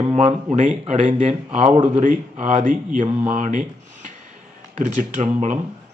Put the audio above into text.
எம்மான் உனை அடைந்தேன் ஆவடுதுறை ஆதி எம்மானே. திருச்சிற்றம்பலம்.